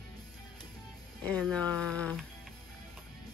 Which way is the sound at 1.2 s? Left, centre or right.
Centre.